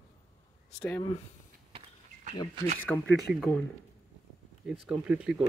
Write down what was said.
Stem, yep, it's completely gone. It's completely gone.